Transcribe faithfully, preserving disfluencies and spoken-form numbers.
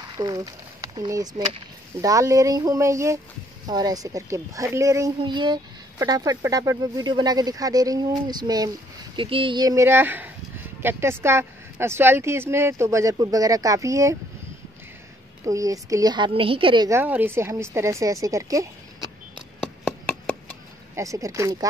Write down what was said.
तो इन्हें इसमें डाल ले रही हूँ मैं ये, और ऐसे करके भर ले रही हूँ ये। फटाफट फटाफट मैं वीडियो बना के दिखा दे रही हूँ इसमें, क्योंकि ये मेरा कैक्टस का सॉइल थी इसमें, तो बजरपुट वगैरह काफ़ी है, तो ये इसके लिए हार्म नहीं करेगा। और इसे हम इस तरह से ऐसे करके ऐसे करके निकाल।